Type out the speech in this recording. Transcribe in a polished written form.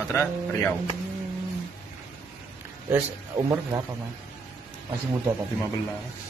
Sumatera, Riau. Terus umur berapa, Mas? Masih muda tapi. 15.